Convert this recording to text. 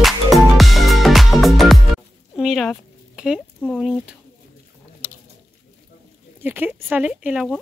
Mirad, qué bonito. Y es que sale el agua.